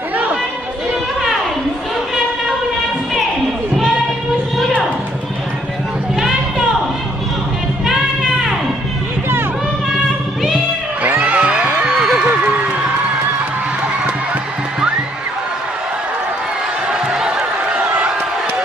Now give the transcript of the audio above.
Keseluruhan Sukan Tahunan Spain 2010 jatuh ke tangan Rumah Biru.